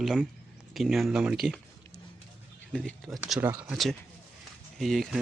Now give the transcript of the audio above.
কিনে আনলাম আর কি। এখানে দেখতে পাচ্ছ রাখা আছে, এই যে এখানে।